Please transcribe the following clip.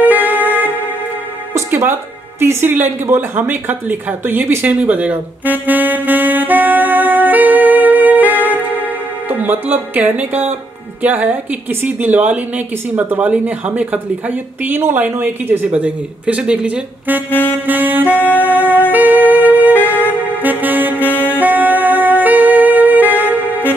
उसके बाद तीसरी लाइन के बोल हमें खत लिखा है, तो ये भी सेम ही बजेगा। तो मतलब कहने का क्या है कि किसी दिलवाली ने किसी मतवाली ने हमें खत लिखा, ये तीनों लाइनों एक ही जैसे बजेंगी। फिर से देख लीजिए।